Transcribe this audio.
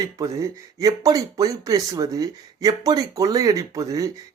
எப்படி பொய் பேசுவது, எப்படி கொள்ளையடிப்பது?